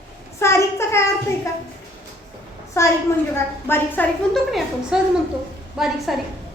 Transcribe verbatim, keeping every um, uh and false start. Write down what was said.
सारीकचा काय अर्थ आहे का? सारीक म्हणजे काय? बारीक सारीक म्हणतो का नाही आपण? सहज म्हणतो बारीक सारीक.